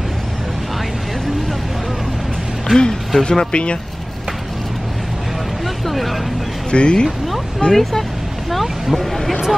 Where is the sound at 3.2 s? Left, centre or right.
Left.